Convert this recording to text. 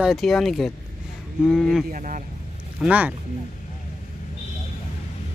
अथी अनिकेत। अनार। अनार।